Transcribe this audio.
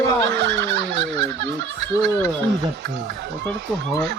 দেখছো, কথাটা তো হয়।